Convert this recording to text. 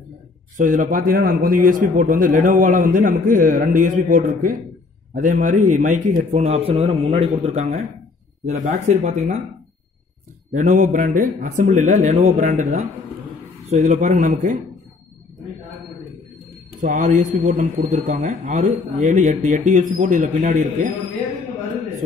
So இதில் பார்த்தீங்கன்னா நமக்கு வந்து யூஎஸ்பி போர்ட் வந்து லெனோவாவில் வந்து நமக்கு 2 யூஎஸ்பி போர்ட் இருக்குது. அதே மாதிரி மைக்கு ஹெட்ஃபோன் ஆப்ஷன் வந்து நம்ம முன்னாடி கொடுத்துருக்காங்க. இதில் பேக் சைடு பார்த்தீங்கன்னா Lenovo brand, assemble இல்லை, லெனோவோ பிராண்டு தான். ஸோ இதில் பாருங்கள் நமக்கு ஸோ 6 USB board நமக்கு கொடுத்துருக்காங்க. 6 7 8 8 யூஎஸ்பி போர்ட் இதில் பின்னாடி இருக்குது.